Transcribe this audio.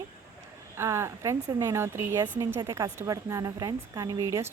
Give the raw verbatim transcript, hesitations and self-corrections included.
Friends, నేను three years నుంచి అయితే కష్టపడుతున్నాను ఫ్రెండ్స్, కానీ వీడియోస్.